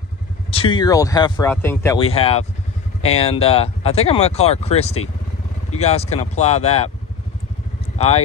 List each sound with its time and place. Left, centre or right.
0.5 s speech: centre